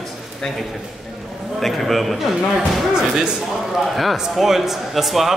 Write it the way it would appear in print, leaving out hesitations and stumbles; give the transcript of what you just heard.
Thank you. Thank you very much. See this? Yeah. Spoiled. That's what happens.